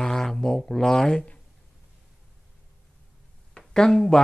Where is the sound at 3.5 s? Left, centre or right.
Centre.